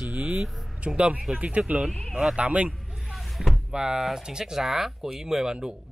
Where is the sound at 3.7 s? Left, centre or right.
Centre.